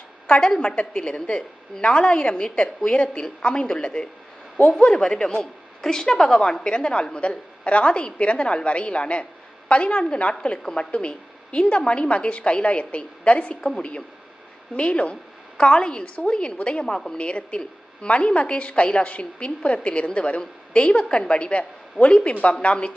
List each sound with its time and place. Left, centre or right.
0.3 s a woman's voice: left
13.6 s a woman's voice: centre
14.8 s a woman's voice: left